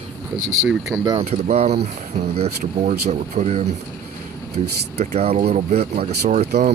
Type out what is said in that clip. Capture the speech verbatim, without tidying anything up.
As you see, we come down to the bottom. Uh, the extra boards that were put in do stick out a little bit like a sore thumb.